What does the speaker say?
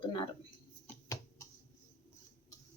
ఉన్నారు.